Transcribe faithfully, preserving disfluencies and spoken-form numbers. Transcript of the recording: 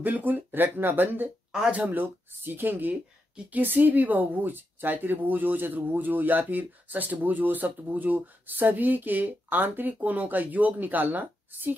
बिल्कुल रटना बंद। आज हम लोग सीखेंगे कि किसी भी बहुभुज, चाहे त्रिभुज हो, चतुर्भुज हो या फिर षष्ठभुज हो, सप्तभुज हो, सभी के आंतरिक कोणों का योग निकालना सीख।